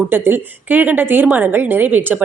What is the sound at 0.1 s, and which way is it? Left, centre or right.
A woman's voice, right.